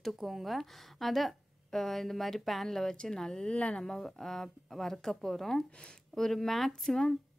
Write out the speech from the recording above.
எடுத்துக்கோங்க. அதை இந்த மாதிரி பேனில் வச்சு நல்லா நம்ம வறுக்க போகிறோம். ஒரு மேக்ஸிமம்.